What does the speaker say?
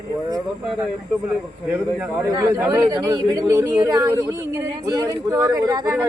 ഏറ്റവും വലിയ പ്രശ്നം. അതുപോലെ തന്നെ ഇവിടുന്ന് ഇനി ഇങ്ങനെ ഒരു ജീവൻ പോകരുത്. അതാണ്.